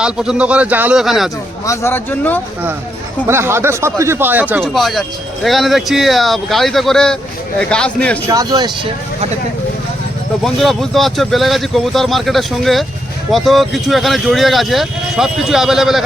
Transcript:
জাল পছন্দ করে, জালও এখানে আছে। মাছ ধরার জন্য। হ্যাঁ, মানে হাটে সব কিছু পাওয়া যাচ্ছে। সবকিছু পাওয়া যাচ্ছে। এখানে দেখছি গাড়িতে করে গাছ নিয়ে এসছে। গাছও এসছে হাটেতে। তো বন্ধুরা বুঝতে পারছো বেলেগাছি কবুতর মার্কেটের সঙ্গে কত কিছু এখানে জড়িয়ে গেছে, সব কিছু অ্যাভেলেবেল।